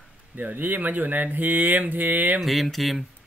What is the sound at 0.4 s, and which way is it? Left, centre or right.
Speech, right.